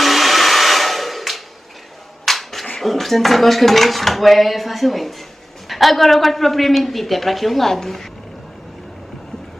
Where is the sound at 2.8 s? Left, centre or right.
Centre.